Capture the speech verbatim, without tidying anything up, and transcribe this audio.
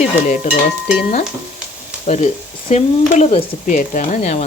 അടിപൊളിയായിട്ട് റോസ്റ്റ് ചെയ്യുന്ന ഒരു സിമ്പിൾ റെസിപ്പി ആയിട്ടാണ് ഞാൻ.